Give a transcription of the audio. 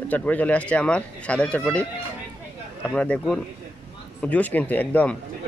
চটপটি চলে আসছে আমার স্বাদের চটপটি। আপনারা দেখুন, জুস কিন্তু একদম।